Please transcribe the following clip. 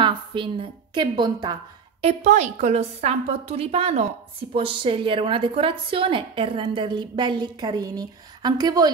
Muffin, che bontà! E poi con lo stampo a tulipano si può scegliere una decorazione e renderli belli carini. Anche voi.